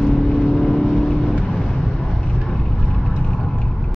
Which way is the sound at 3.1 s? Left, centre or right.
Left.